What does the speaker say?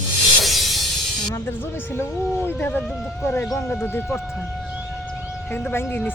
আমাদের জমি ছিল ওই দেখা দুক দুক করে গঙ্গা নদীর প্রথম, কিন্তু ভাঙ্গি।